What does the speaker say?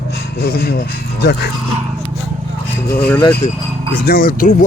Зрозуміло. Дякую. Уявляєте, зняли трубу.